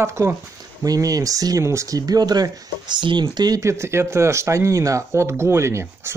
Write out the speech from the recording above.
Мы имеем slim узкие бедра, slim tapered — это штанина от голени.